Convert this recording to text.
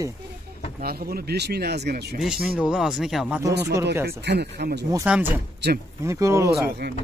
Narxi buni 5000 ozgina tushadi. 5000 dollar ozgina kam. Motor коробка si. Tiniq hamma joy. Mosam jim. Jim. Endi ko'raveradi.